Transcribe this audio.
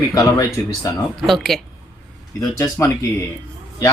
మీకు colour wise చూపిస్తాను. Okay. ఇది వచ్చేసి మనకి.